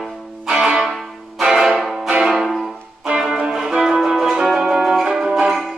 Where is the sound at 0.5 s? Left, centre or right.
Centre.